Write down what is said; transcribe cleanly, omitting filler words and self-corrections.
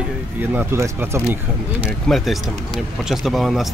Jedna tutaj z pracownik Khmer Taste poczęstowała nas.